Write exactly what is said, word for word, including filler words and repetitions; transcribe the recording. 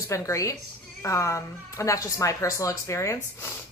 Been great. Um, and that's just my personal experience.